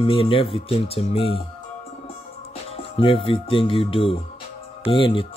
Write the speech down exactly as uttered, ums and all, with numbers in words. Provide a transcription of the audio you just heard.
Mean everything to me. Everything you do, anything.